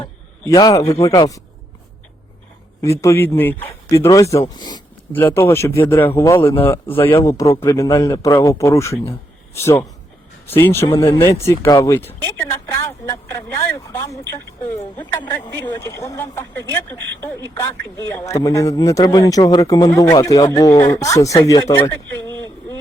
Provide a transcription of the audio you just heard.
Я викликав відповідний підрозділ для того, щоб відреагували на заяву про кримінальне правопорушення. Все. Все інше мене не цікавить. Я направляю к вам участкового. Вы там разберетесь, он вам посоветует, что и как делать. Та мені не треба нічого рекомендувати або советувати. Поехать и